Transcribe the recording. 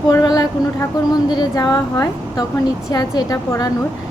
ভোরবেলা কোনো ঠাকুর মন্দিরে যাওয়া হয় তখন ইচ্ছে আছে এটা পরানোর।